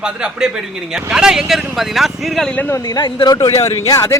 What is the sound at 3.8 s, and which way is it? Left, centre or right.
Speech, left.